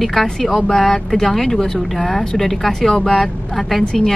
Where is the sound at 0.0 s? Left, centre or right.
Centre.